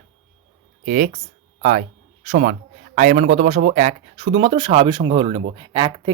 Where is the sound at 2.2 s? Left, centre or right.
Right.